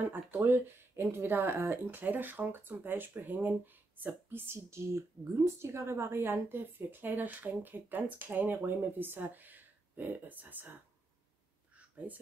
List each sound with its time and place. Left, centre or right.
0.0 s speech: right
12.1 s speech: right